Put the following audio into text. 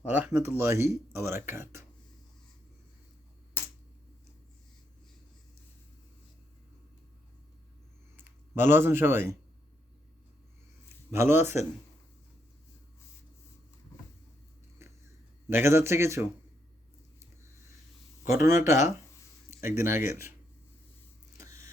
রহমতুল্লাহি আবরাকাত। ভালো আছেন সবাই? ভালো আছেন? দেখা যাচ্ছে কিছু? ঘটনাটা একদিন আগের।